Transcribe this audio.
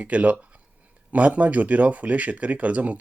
केलं. महात्मा ज्योतिराव फुले शेतकरी कर्जमुक्ती.